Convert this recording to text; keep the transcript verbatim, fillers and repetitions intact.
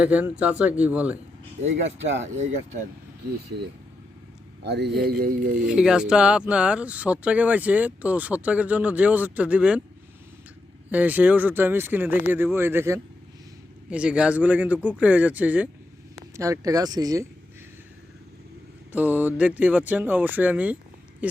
দেখেন চাচা কি বলে। এই গাছটা এই গাছটা কি রে? আর এই এই এই এই এই গাছটা আপনার ছত্রাকে পাইছে, তো ছত্রাকের জন্য যে ওষুধটা দিবেন সেই ওষুধটা আমি স্ক্রিনে দেখিয়ে দেবো। এই দেখেন, এই যে গাছগুলো কিন্তু কুকড়ে হয়ে যাচ্ছে, এই যে আরেকটা গাছ, এই যে, তো দেখতেই পাচ্ছেন। অবশ্যই আমি।